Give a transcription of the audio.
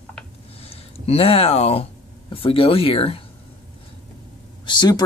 Now, if we go here, super